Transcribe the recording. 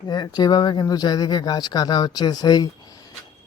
যেভাবে কিন্তু চারিদিকে গাছ কাটা হচ্ছে সেই।